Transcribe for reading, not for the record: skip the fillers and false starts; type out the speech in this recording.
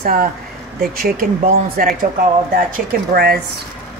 The chicken bones that I took out of that chicken breast.